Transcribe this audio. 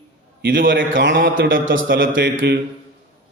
ഇതുവരെ കാണാത്തിടത്ത സ്ഥലത്തേക്ക്.